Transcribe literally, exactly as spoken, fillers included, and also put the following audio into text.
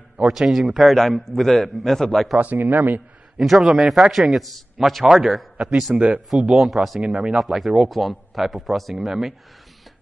Or changing the paradigm with a method like processing in memory. In terms of manufacturing, it's much harder, at least in the full-blown processing in memory, not like the row clone type of processing in memory.